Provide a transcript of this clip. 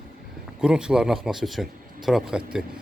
Qurunt sularının axması üçün trap xətti.